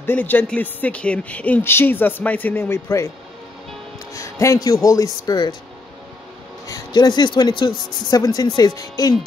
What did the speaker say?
Diligently seek him. In Jesus' mighty name we pray. Thank you, Holy Spirit. Genesis 22:17 says, in